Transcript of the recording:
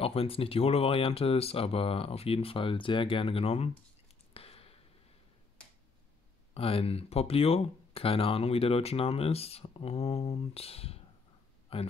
Auch wenn es nicht die Holo-Variante ist, aber auf jeden Fall sehr gerne genommen. Ein Popplio, keine Ahnung, wie der deutsche Name ist. Und ein